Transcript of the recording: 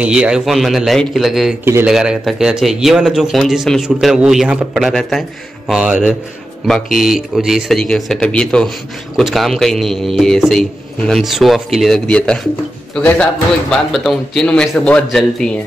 ये आईफोन मैंने लाइट के लिए लगा रखा था कि अच्छा ये वाला जो फ़ोन जिससे मैं शूट कर रहा हूँ वो यहाँ पर पड़ा रहता है। और बाकी वो जी इस तरीके का सेटअप, ये तो कुछ काम का ही नहीं है, ये ऐसे ही मैंने शो ऑफ के लिए रख दिया था। तो कैसे आप लोगों को एक बात बताऊं, चीनू मेरे से बहुत जलती हैं।